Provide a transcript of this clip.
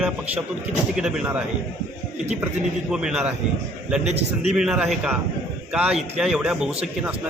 पक्षातून किती तिकीटं मिळणार आहे, किती प्रतिनिधित्व मिळणार आहे, लढण्याची संधी मिळणार आहे का? का इथल्या एवढ्या बहुसंख्येनं असणाऱ्या